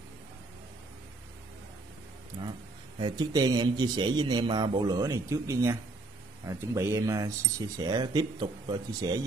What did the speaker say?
Đó. Thì trước tiên em chia sẻ với anh em bộ lửa này trước đi nha. Chuẩn bị em chia sẻ tiếp tục chia sẻ.